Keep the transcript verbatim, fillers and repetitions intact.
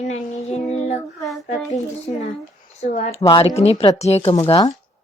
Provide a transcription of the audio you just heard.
అన్యజనులలో ప్రకటించుచున్న సువార్త వారికిని ప్రత్యేకముగా.